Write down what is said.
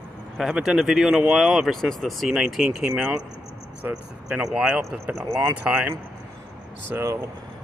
I haven't done a video in a while, ever since the C19 came out. So it's been a while, it's been a long time. So.